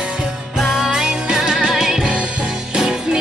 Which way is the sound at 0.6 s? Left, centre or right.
Centre.